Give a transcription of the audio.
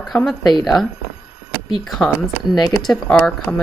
Comma theta becomes negative r comma